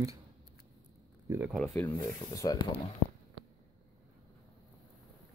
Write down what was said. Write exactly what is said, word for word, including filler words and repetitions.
Jeg gider ikke holde filmen, det er for besværligt for mig.